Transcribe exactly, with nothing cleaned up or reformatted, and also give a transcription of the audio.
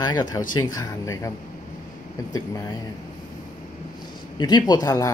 ายกับแถวเชียงคานเลยครับ เป็นตึกไม้ อยู่ที่โพธาราม